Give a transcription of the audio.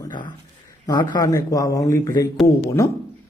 ဒါငါးခနဲ့ကွာပေါင်းလေးပရိတ်ကိုပေါ့နော်။